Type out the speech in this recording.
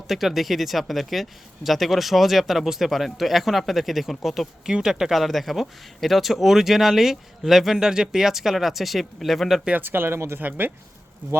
প্রত্যেকটা দেখিয়ে দিচ্ছি আপনাদেরকে, যাতে করে সহজে আপনারা বুঝতে পারেন। তো এখন আপনাদেরকে দেখুন কত কিউট একটা কালার দেখাবো। এটা হচ্ছে অরিজিনালি ল্যাভেন্ডার যে পেঁয়াজ কালার আছে, সেই ল্যাভেন্ডার পেঁয়াজ কালারের মধ্যে থাকবে।